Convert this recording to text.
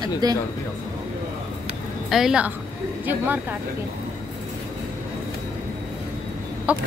قد إيه؟ اي لا جيب ماركة عارفين. Okay.